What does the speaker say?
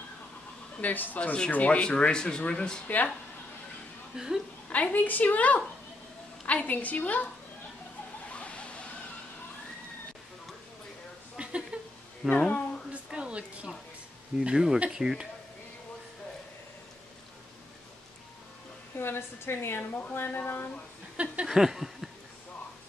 There she's watching So she'll watch the races with us? Yeah. I think she will. I think she will. No? No, I'm just going to look cute. You do look cute. You want us to turn the Animal Planet on?